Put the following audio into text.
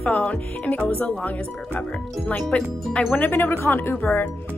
Phone, and it was the longest burp ever. Like, but I wouldn't have been able to call an Uber.